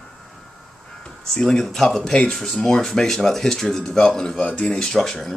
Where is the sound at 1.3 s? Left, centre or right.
Centre.